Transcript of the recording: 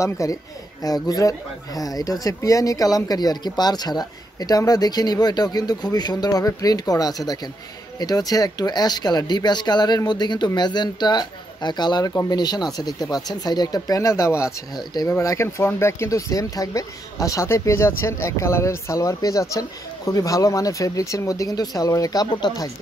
কালামকারি গুজরাট, হ্যাঁ এটা হচ্ছে পিয়ানি কালামকারি আর কি, পার ছাড়া। এটা আমরা দেখে নিব। এটাও কিন্তু খুবই সুন্দরভাবে প্রিন্ট করা আছে দেখেন। এটা হচ্ছে একটু ash colour, deep ash কালারের মধ্যে কিন্তু magenta colour combination আছে, দেখতে পাচ্ছেন। সাইডে একটা প্যানেল দেওয়া আছে। হ্যাঁ, এটা এভাবে রাখেন। ফ্রন্ট ব্যাক কিন্তু সেম থাকবে। আর সাথে পেয়ে যাচ্ছেন এক কালারের সালোয়ার পেয়ে যাচ্ছেন, খুবই ভালো মানের ফেব্রিক্সের মধ্যে কিন্তু সালোয়ারের কাপড়টা থাকবে।